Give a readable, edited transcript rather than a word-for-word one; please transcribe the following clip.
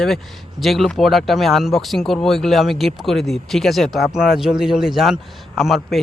যাবে। যেগুলো প্রোডাক্ট আমি আনবক্সিং করবো, এগুলো আমি গিফট করে দিই, ঠিক আছে? তো আপনারা জলদি জলদি যান আমার পেজ।